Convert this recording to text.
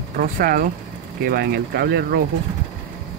Rosado que va en el cable rojo.